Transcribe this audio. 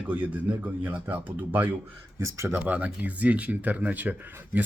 Jedynego, nie latała po Dubaju, nie sprzedawała nagich zdjęć w internecie, nie.